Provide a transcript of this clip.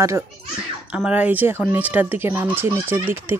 আর আমরা এই যে এখন নিচটার দিকে নামছি, নিচের দিক থেকে।